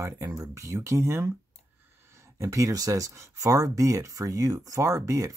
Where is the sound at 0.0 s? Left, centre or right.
Right.